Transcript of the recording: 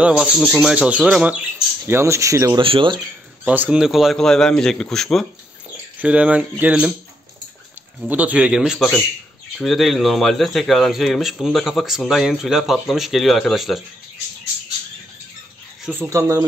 Baskınlık kurmaya çalışıyorlar ama yanlış kişiyle uğraşıyorlar. Baskınlığı kolay kolay vermeyecek bir kuş bu. Şöyle hemen gelelim. Bu da tüye girmiş. Bakın. Tüyde değil normalde. Tekrardan tüye girmiş. Bunun da kafa kısmından yeni tüyler patlamış geliyor arkadaşlar. Şu sultanlarımı